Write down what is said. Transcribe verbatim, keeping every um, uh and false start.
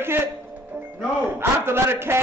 It? No. I have the letter K.